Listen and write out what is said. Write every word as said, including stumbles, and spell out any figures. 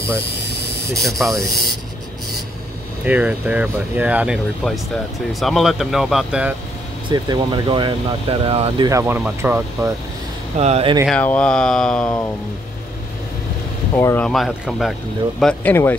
But you can probably hear it there. But yeah, I need to replace that too. So I'm gonna let them know about that. See if they want me to go ahead and knock that out. I do have one in my truck, but uh, anyhow, um, or I might have to come back and do it. But anyway.